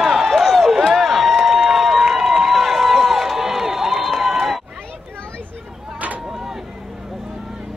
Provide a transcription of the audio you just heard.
Now you can only see the bottom.